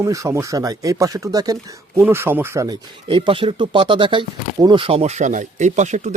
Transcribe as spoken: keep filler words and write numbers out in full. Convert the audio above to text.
সমস্যা নাই। এই পাশে একটু দেখেন, কোনো সমস্যা নেই। এই পাশের একটু পাতা দেখাই, কোনো সমস্যা নাই। এই পাশে একটু।